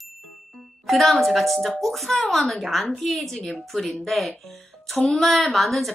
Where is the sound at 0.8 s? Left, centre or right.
Centre.